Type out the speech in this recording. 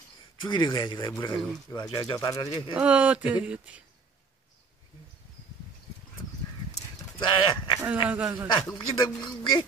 죽이는 거야, 지금 물어가지고. 이거 저, 다리. 어떻게, 어떻게. 아이고, 아이고, 아이고. 웃긴다, 웃겨.